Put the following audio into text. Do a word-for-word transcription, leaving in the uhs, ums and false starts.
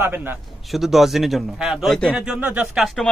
পাবেন না, শুধু দশ দিনের জন্য, তাই তো? হ্যাঁ, দশ দিনের জন্য জাস্ট কাস্টমার।